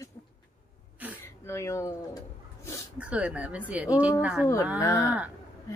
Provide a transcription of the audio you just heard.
โนโย เขินนะเป็นเสียดีที่นานมาก